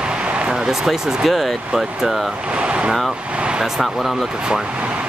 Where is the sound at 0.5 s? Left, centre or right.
Centre.